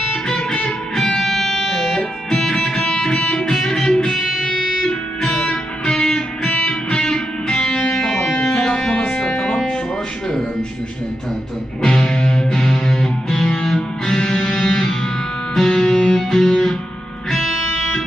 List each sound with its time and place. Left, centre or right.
0.3 s music: left
0.9 s music: centre
2.5 s music: centre
4.1 s music: centre
4.9 s music: left
11.8 s music: centre